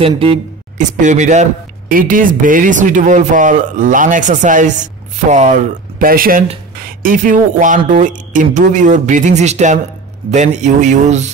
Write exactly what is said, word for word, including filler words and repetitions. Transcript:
Incentive spirometer. It is very suitable for lung exercise for patient. If you want to improve your breathing system, then you use.